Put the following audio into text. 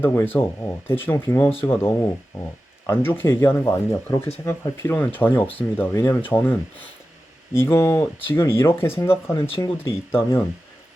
해서 대치동 빅마우스가 너무 안 좋게 얘기하는 거 아니냐 그렇게 생각할 필요는 전혀 없습니다. 왜냐하면 저는 이거 지금 이렇게 생각하는 친구들이 있다면